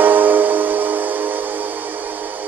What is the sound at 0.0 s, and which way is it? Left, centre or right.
Music, right.